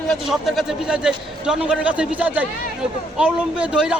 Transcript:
কাছে, সবদের কাছে বিচার চাই, জনগণের কাছে বিচার চাই। অবলম্বে দইরা।